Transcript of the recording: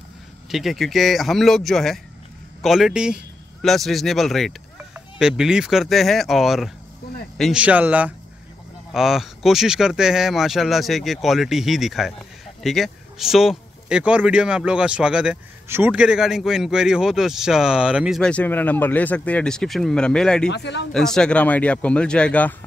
ठीक है, क्योंकि हम लोग जो है quality plus reasonable rate पे बिलीव करते हैं और इंशाअल्लाह कोशिश करते हैं माशाअल्लाह से कि क्वालिटी ही दिखाए। ठीक है, सो एक और वीडियो में आप लोगों का स्वागत है। शूट के रिगार्डिंग कोई इंक्वायरी हो तो रमीज़ भाई से मेरा नंबर ले सकते हैं, डिस्क्रिप्शन में मेरा mail ID, Instagram ID आपको मिल जाएगा।